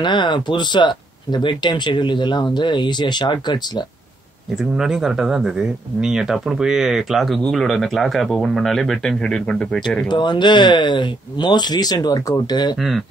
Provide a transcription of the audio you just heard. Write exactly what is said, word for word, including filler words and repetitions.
புதுசாக இந்த bed time schedule இதெல்லாம் வந்து ஈஸியாக ஷார்ட்கட்ஸில். இதுக்கு முன்னாடியும் கரெக்டாக தான் இருந்தது. நீங்க டப்புன்னு போய் கிளாக், கூகுளோட அந்த clock app open பண்ணாலே bed time schedule பண்ணிட்டு போயிட்டே இருக்கலாம். இப்போ வந்து most recent work out. ம்.